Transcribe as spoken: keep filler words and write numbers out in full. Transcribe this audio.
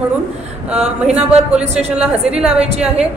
म्हणून महिनाभर पोलीस स्टेशनला हजेरी लावायची आहे.